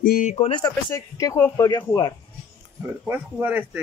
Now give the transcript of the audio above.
Y con esta PC, ¿qué juegos podría jugar? A ver, puedes jugar.